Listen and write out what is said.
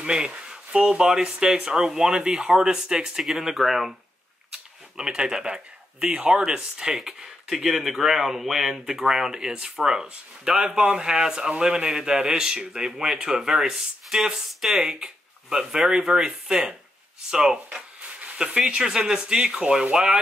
Me, full body stakes are one of the hardest stakes to get in the ground. Let me take that back. The hardest stake to get in the ground when the ground is froze. Divebomb has eliminated that issue. They went to a very stiff stake, but very, very thin. So, the features in this decoy, why I